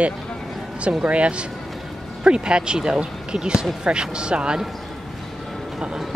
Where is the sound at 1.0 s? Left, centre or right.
Right.